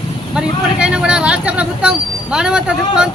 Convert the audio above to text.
మరి ఇప్పటికైనా కూడా రాష్ట్ర ప్రభుత్వం మానవతా దృక్పథంతో.